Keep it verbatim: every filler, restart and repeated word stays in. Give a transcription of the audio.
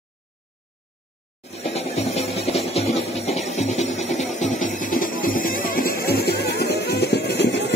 (no speech)